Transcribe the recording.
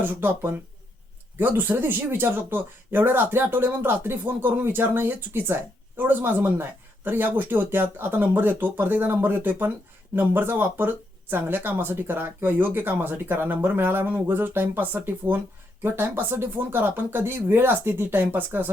शकतो आपण किंवा दुसऱ्या दिवशी विचारू शकतो. एवढ्या रात्री आठवले म्हणून रात्री फोन करून विचारणं हे चुकीचं आहे, एवढंच माझं म्हणणं आहे. तर या गोष्टी होत्या. आता नंबर देतो, परत एकदा नंबर देतोय, पण नंबरचा वापर चांगल्या कामासाठी करा किंवा योग्य कामासाठी करा. नंबर मिळाला म्हणून उगाच टाइमपाससाठी फोन किंवा टाइमपाससाठी फोन करा, पण कधी वेळ असते ती टाइमपास.